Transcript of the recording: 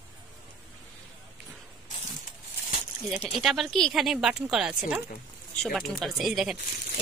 এই দেখেন, এটা আবার কি এখানে বাটন করা আছে না? শো বাটন করা আছে। এই দেখেন।